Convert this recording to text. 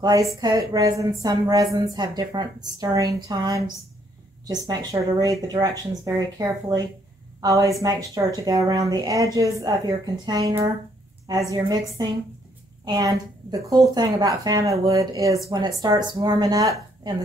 Glaze coat resin. Some resins have different stirring times. Just make sure to read the directions very carefully. Always make sure to go around the edges of your container as you're mixing. And the cool thing about Famowood is when it starts warming up in the